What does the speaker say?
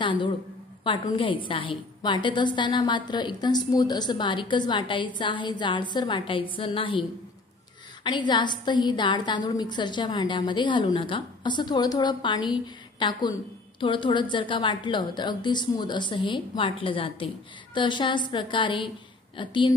तांदूळ वाटून घ्यायचं आहे. वाटत असताना मात्र एकदम स्मूथ असं बारीकच वाटायचं आहे, जाडसर वाटायचं नाही. आणि जास्तही डाळ तांदूळ मिक्सरच्या भांड्यामध्ये घालू नका. असं थोडं थोडं पाणी टाकून थोडं थोडं जर का वाटलं तर अगदी स्मूथ असं हे वाटलं जाते. तर अशाच प्रकारे 3